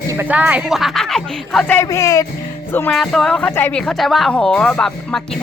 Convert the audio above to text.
กิ๋นบ่ใจ้ ว้าย เข้าใจ๋ผิด สุมาตวยว่าเข้าใจ๋ผิด เข้าใจ๋ว่า โอ้โห แบบมากิ๋น